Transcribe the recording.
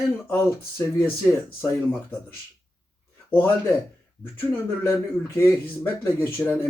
En alt seviyesi sayılmaktadır. O halde bütün ömürlerini ülkeye hizmetle geçiren